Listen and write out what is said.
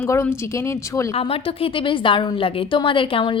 গরম চিকেনের ঝোল আমার তো খেতে বেশ দারুণ লাগে, তোমাদের কেমন?